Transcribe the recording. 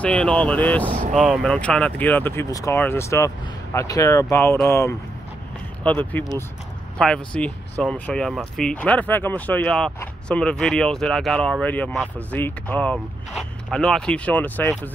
Saying all of this, and I'm trying not to get other people's cars and stuff. I care about other people's privacy, so I'm gonna show y'all my feet. Matter of fact, I'm gonna show y'all some of the videos that I got already of my physique. I know I keep showing the same physique.